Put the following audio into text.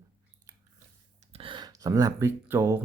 สำหรับบิ๊กโจ๊ก